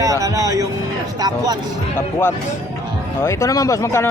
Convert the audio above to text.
Ano, yung stopwatch. Stopwatch. Oh, ito naman boss, magkano?